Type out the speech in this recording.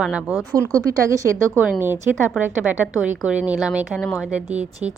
বানাবো। ফুলকপিটাকে সেদ্ধ করে নিয়েছি, তারপর একটা ব্যাটার তৈরি করে নিলাম। এখানে ময়দা দিয়েছি।